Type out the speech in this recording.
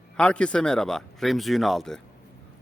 Herkese merhaba, Remzi Ünaldı.